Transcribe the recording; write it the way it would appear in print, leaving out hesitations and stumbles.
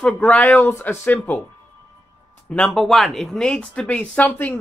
For Grails are simple. Number one, it needs to be something